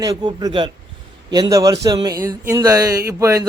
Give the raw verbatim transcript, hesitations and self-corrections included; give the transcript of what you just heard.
கூப்பிட்ருக்கார். எந்த வருஷமே இந்த இப்போ இந்த.